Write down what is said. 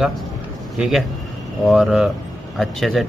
ठीक है। और अच्छे से।